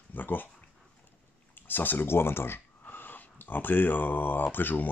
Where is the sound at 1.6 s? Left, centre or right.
Left.